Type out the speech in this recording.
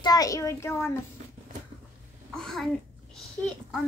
Thought you would go on.